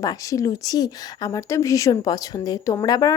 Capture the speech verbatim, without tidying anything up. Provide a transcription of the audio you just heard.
বাসি লুচি আমার তো ভীষণ পছন্দের। তোমরা আবার।